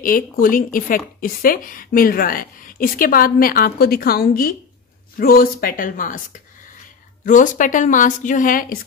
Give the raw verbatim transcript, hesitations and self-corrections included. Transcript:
एक cooling effect इससे मिल रहा है। इसके बाद मैं आपको दिखाऊंगी rose petal mask। Rose petal mask जो है, इस।